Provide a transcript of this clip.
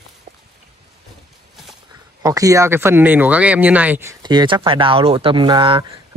Hoặc khi cái phần nền của các em như này thì chắc phải đào độ tầm là.